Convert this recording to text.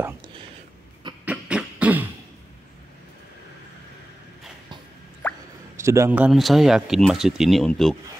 Sedangkan saya yakin masjid ini untuk